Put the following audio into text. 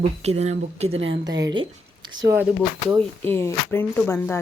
Book ಇದೆನಾ, book ಇದೆನಾ ಅಂತ ಹೇಳಿ. ಸೊ ಅದು ಬುಕ್ಕು ಈ ಪ್ರಿಂಟು ಬಂದಾಗ.